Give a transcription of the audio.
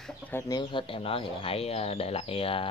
Nếu thích em nó thì hãy để lại.